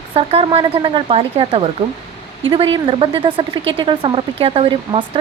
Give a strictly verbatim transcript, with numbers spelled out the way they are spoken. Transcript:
സർക്കാർ മാനദണ്ഡങ്ങൾ പാലിക്കാത്തവർക്കും ഇതുവരെയും നിർബന്ധിത സർട്ടിഫിക്കറ്റുകൾ സമർപ്പിക്കാത്തവരും മസ്റ്ററിംഗ്.